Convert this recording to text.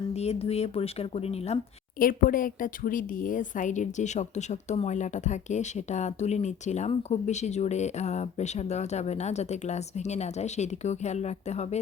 দিয়ে ধুয়ে পরিষ্কার করে নিলাম। এরপরে একটা ছুরি দিয়ে সাইডের যে শক্ত শক্ত ময়লাটা থাকে সেটা তুলে নিচ্ছিলাম। খুব বেশি জোরে প্রেশার দেওয়া যাবে না, যাতে গ্লাস ভেঙে না যায়, সেই দিকেও খেয়াল রাখতে হবে।